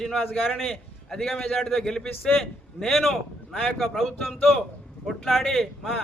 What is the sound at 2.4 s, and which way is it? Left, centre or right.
A man's voice, centre.